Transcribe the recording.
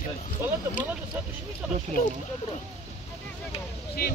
Balaca, balaca, sən düşmürsən. Götür onu.